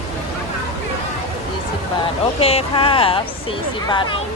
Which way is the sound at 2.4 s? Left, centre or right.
Centre.